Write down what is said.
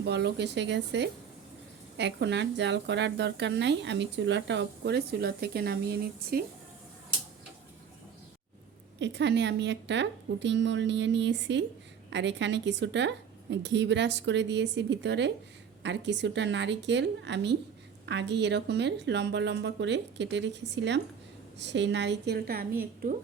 বলক এসে গেছে। এখন আর জাল করার দরকার নাই। আমি চুলাটা অফ করে চুলা থেকে নামিয়ে নিচ্ছি। এখানে আমি একটা পুটিং মোল নিয়ে নিয়েছি, আর এখানে কিছুটা ঘি ব্রাশ করে দিয়েছি ভিতরে, আর কিছুটা নারিকেল আমি আগে এরকমের লম্বা লম্বা করে কেটে রেখেছিলাম, সেই নারিকেলটা আমি একটু।